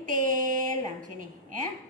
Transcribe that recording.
Tail lah macam ni ya.